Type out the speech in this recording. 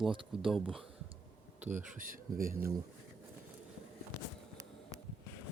Латку дав, бо то щось вигнило.